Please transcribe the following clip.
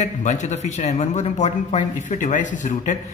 Bunch of the feature. And one more important point, if your device is rooted,